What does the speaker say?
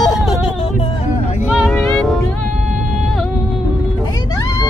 Far it goes. Ayun na!